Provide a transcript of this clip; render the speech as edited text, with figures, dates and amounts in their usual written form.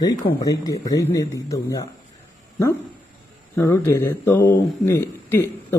ဘရိတ်ခွန်ဘရိတ်1ဘရိတ်2ဒီ3ညနော်ကျွန်တော်တို့တည်တယ်3 2 1 3။